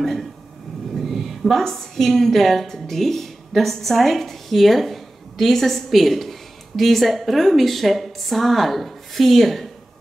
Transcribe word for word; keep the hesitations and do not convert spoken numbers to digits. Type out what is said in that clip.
Was hindert dich? Das zeigt hier dieses Bild. Diese römische Zahl vier.